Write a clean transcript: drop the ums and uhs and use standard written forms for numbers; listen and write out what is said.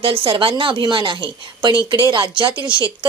सर्वांना अभिमान आहे, पण इकडे राज्यातील शेतकरी.